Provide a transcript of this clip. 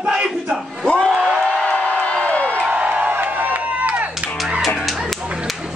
Paris, putain.